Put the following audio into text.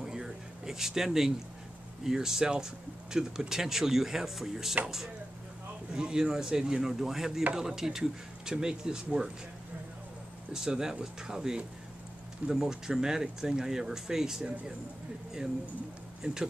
You're extending yourself to the potential you have for yourself. You know, I said, do I have the ability to make this work? So that was probably the most dramatic thing I ever faced, and took